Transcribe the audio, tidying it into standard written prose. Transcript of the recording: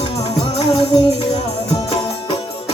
આવ્યા.